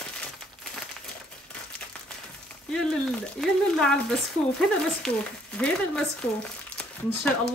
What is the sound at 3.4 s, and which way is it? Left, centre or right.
Speech, centre.